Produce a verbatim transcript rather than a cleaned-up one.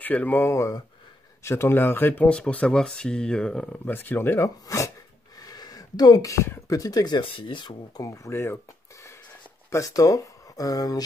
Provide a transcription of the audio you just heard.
Actuellement, euh, j'attends la réponse pour savoir si euh, bah, ce qu'il en est là. Donc, petit exercice, ou comme vous voulez, euh, passe-temps. Euh,